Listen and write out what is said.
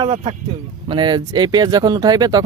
থাকতে হবে। মানে এই পেঁয়াজ যখন উঠাইবে তখন।